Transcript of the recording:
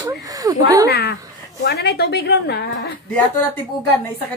Wa na. Wa na tubig ron na. Di ato na tibugan na isa ka.